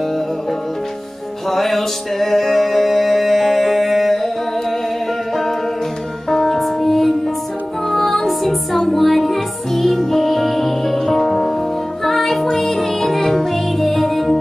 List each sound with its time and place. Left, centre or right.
1.5 s music: centre
6.3 s music: centre
6.6 s music: centre